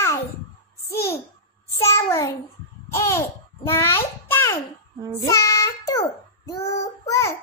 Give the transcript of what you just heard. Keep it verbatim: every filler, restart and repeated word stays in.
Five, six, seven, eight, nine, ten. Hmm, Satu, dua.